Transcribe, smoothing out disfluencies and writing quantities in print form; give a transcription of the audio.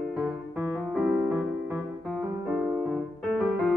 (no speech)